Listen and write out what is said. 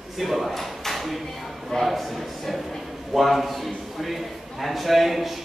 Simple. 3, 5, 6, 7. 1, 2, 3. Hand change.